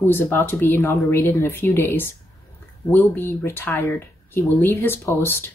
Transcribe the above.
who is about to be inaugurated in a few days, will be retired. He will leave his post.